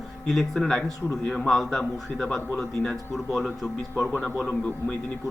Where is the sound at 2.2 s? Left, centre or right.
Centre.